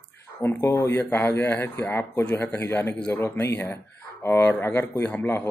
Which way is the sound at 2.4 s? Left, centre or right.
Left.